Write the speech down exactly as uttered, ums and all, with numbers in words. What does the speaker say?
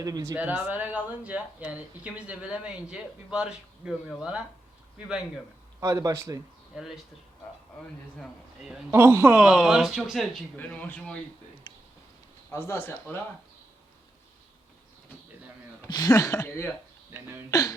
Edebilecektiniz. Berabere kalınca yani ikimiz de bilemeyince bir Barış gömüyor bana, bir ben gömüyorum. Hadi başlayın. Yerleştir. Önce sen. E, önce. Oho. Bak Barış çok seviyor çünkü. Benim hoşuma gitti. Az daha sert var ama. Gelemiyorum. Geliyor. Dene önce.